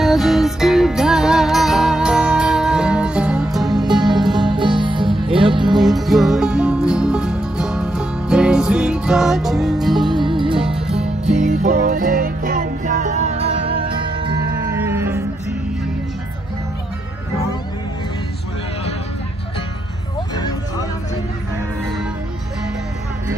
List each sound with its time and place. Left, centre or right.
0.0 s music: centre
4.4 s music: centre
5.7 s music: centre
10.1 s music: centre
10.6 s music: centre
11.4 s music: right; by 15.2 s centre